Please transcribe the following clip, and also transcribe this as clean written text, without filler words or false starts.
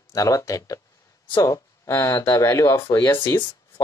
48. So the value of S is.